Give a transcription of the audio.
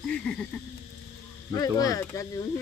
Maiv duqv.